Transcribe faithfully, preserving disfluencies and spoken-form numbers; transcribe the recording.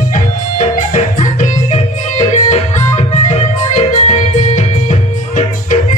(no speech)